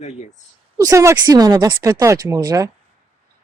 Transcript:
Дається. Ну, це Максима треба спитати, може.